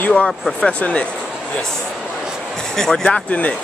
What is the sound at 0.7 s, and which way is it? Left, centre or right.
Speech, left.